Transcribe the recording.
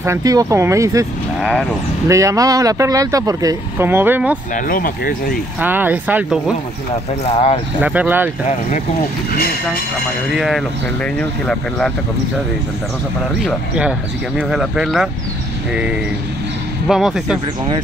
Antiguos, como me dices. Claro. Le llamaban la Perla Alta porque, como vemos... La loma que ves ahí. Ah, es alto, pues. La loma, es la Perla Alta. La Perla Alta. Claro, no es como piensan la mayoría de los perleños que la Perla Alta comienza de Santa Rosa para arriba. Yeah. Así que, amigos de la Perla, vamos a estar siempre con